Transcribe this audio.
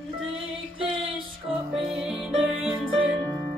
Täglich kommt mir in den Sinn.